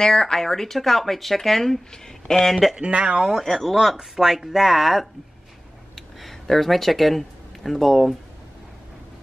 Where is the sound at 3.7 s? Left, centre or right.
Centre.